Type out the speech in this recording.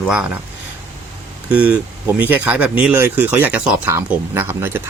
ว่านะ คือผมมีแค่ขายแบบนี้เลย คือเขาอยากจะสอบถามผมนะครับน่าจะ